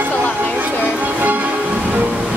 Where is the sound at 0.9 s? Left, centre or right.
Right.